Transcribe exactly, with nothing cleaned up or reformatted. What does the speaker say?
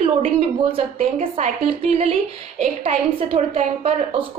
Loading भी बोल सकते हैं कि साइक्लिकली एक टाइम से थोड़े टाइम पर उसको।